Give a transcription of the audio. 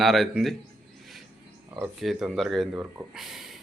అవుతుంది. ఓకే, తొందరగా అయింది వరకు.